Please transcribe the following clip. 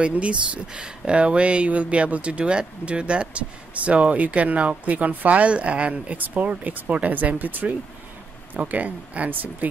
In this way you will be able to do that. So you can now click on file and export as MP3. Okay, and simply